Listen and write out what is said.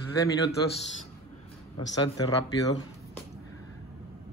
De minutos, bastante rápido.